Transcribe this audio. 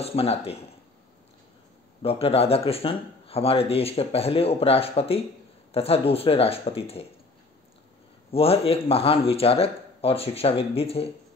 मनाते हैं। डॉक्टर राधाकृष्णन हमारे देश के पहले उपराष्ट्रपति तथा दूसरे राष्ट्रपति थे। वह एक महान विचारक और शिक्षाविद भी थे।